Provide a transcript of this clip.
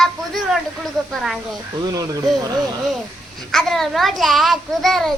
புது நோட்டு கொடுக்க போறாங்க. புது நோட்டு கொடுக்க போறாங்களா? அதுல நோட்ல குதிரை.